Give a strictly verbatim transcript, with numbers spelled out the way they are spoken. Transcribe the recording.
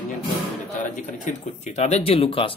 করে তারা যেখানে ছেদ করছে তাদের যে লোকাস।